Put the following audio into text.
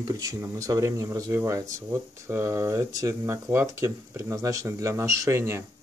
Причинам и со временем развивается. Вот эти накладки предназначены для ношения.